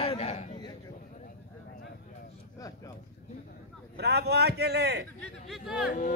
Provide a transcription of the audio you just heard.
Μπράβο, Άγγελε!